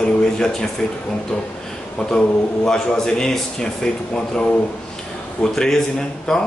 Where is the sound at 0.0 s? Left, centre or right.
Centre.